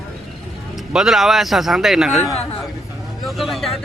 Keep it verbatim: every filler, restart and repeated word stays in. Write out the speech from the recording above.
बदल हवा आहे असं सांगता येईल ना? लोक म्हणतात.